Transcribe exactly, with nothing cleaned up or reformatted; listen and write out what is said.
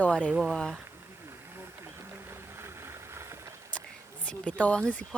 ต่อได้บ่ สิไปต่อหรือสิพอ